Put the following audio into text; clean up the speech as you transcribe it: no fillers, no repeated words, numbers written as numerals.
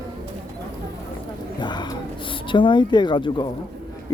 야, 저 나이 돼 가지고.